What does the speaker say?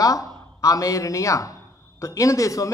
Armenia. तो इन देशों में।